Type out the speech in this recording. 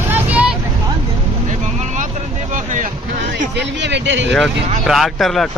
ట్రాక్టర్ల.